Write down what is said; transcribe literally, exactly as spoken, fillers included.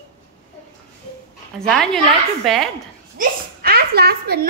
Azan, you like your bed? This, as last but